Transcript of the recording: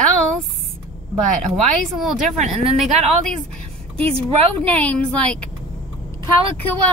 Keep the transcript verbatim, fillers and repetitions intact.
Else, but Hawaii's a little different. And then they got all these these road names like Kalakua.